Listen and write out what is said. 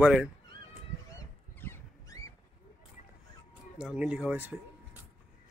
है, नाम नहीं लिखा हुआ इस पर।